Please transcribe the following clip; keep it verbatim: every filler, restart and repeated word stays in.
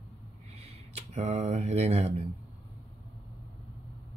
Uh, it ain't happening.